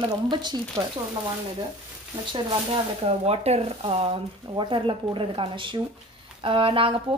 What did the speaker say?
ரொம்ப சீப்பு ஸ்டோரில் வாங்கினது. மிச்சம் இது வந்து அவருக்கு வாட்டரில் போடுறதுக்கான ஷூ. நாங்கள்.